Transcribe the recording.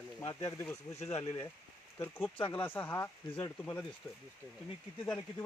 माती अगदी भुसभुशीत झालेली आहे. तर खूप चांगला असा हा रिझल्ट तुम्हाला दिसतोय. तुम्ही किती झाले, किती?